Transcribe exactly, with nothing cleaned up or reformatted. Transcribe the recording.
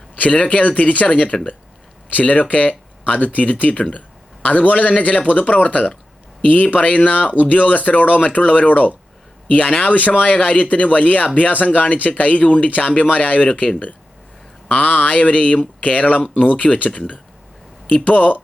ചിലരൊക്കെ അത് തിരിച്ചറിഞ്ഞിട്ടുണ്ട്, ചിലരൊക്കെ അത് തിരുത്തിയിട്ടുണ്ട്. അതുപോലെ തന്നെ ചില പൊതുപ്രവർത്തകർ ഈ പറയുന്ന ഉദ്യോഗസ്ഥരോടോ മറ്റുള്ളവരോടോ ഈ അനാവശ്യമായ കാര്യത്തിന് വലിയ അഭ്യാസം കാണിച്ച് കൈ ചൂണ്ടി ചാമ്പ്യന്മാരായവരൊക്കെയുണ്ട്. ആ ആയവരെയും കേരളം നോക്കി വച്ചിട്ടുണ്ട്. ഇപ്പോൾ.